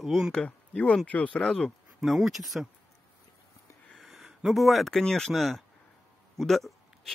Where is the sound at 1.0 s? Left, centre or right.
Left.